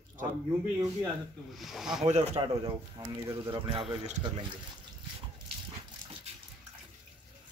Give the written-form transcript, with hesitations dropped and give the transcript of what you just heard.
आप यूं भी आ सकते हो। हाँ हो जाओ, स्टार्ट हो जाओ, हम इधर उधर अपने आप एडजस्ट कर लेंगे।